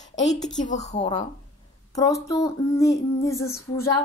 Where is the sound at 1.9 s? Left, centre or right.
Centre.